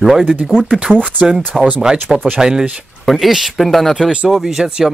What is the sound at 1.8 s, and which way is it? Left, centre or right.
Speech, centre.